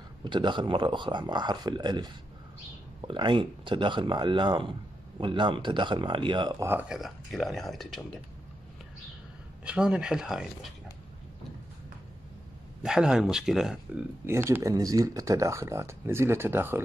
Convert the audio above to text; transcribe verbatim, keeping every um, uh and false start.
متداخل مرة أخرى مع حرف الألف، والعين متداخل مع اللام، واللام متداخل مع الياء، وهكذا إلى نهاية الجملة. شلون نحل هاي المشكلة؟ لحل هاي المشكلة يجب أن نزيل التداخلات. نزيل التداخلات.